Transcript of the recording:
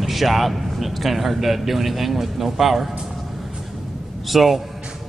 The shop, and it's kind of hard to do anything with no power. So